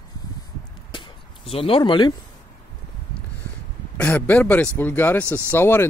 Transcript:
So normally, Berberis vulgaris is sour.